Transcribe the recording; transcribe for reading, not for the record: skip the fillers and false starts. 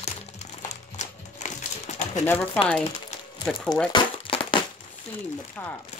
I can never find the correct seam to pop.